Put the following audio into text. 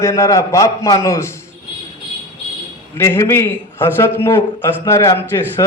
देणारा बाप माणूस, नेहमी हसतमुख असणारे आमचे सर.